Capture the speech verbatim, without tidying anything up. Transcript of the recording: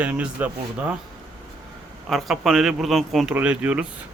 Panelimiz de burada. Arka paneli buradan kontrol ediyoruz.